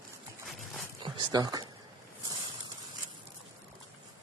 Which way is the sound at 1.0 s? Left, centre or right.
Centre.